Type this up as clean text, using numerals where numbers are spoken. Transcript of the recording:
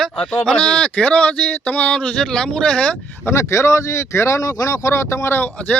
હા, તો અને ઘેરો હજી તમારું રિઝલ્ટ લાંબુ રહે અને ઘેરો હજી ઘેરાનો ઘણો ખરો તમારો જે.